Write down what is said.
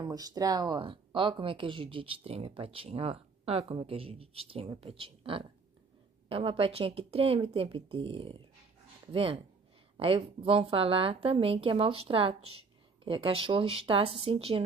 Mostrar, ó. Ó como é que a Judite treme a patinha, ó. Ó como é que a Judite treme a patinha. Ó. É uma patinha que treme o tempo inteiro. Tá vendo? Aí vão falar também que é maus tratos, que o cachorro está se sentindo.